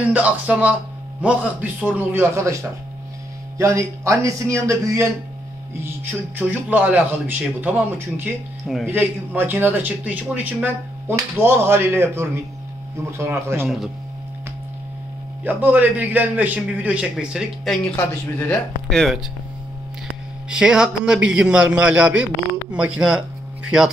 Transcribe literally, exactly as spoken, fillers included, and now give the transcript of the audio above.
Aksama muhakkak bir sorun oluyor arkadaşlar. Yani annesinin yanında büyüyen çocukla alakalı bir şey bu, tamam mı? Çünkü Evet. bir de makinede çıktığı için, onun için ben onu doğal haliyle yapıyorum yumurtaları arkadaşlar. Anladım. Ya böyle bilgilendirmek için bir video çekmek istedik Engin kardeşimize de. Evet. Şey hakkında bilgin var mı Ali abi? Bu makine fiyat